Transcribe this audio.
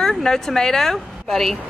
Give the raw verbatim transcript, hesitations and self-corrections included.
No tomato, buddy.